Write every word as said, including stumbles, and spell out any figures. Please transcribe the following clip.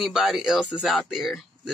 Anybody else is out there.